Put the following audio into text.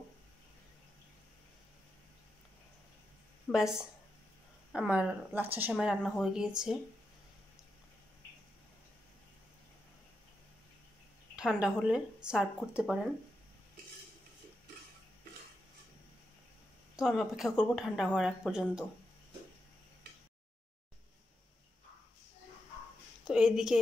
ব্যাস, আমার লাচ্ছা সেমাই রান্না হয়ে গিয়েছে। ঠান্ডা হলে সার্ভ করতে পারেন। তো আমি অপেক্ষা করব ঠান্ডা হওয়ার আগ পর্যন্ত। তো এইদিকে।